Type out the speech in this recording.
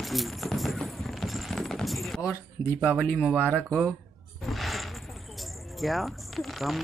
और दीपावली मुबारक हो। क्या? कम।